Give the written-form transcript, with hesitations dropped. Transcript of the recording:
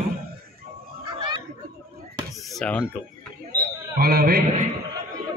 7-2. Palavai.